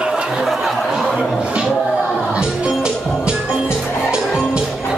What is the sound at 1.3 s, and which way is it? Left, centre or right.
Music, centre.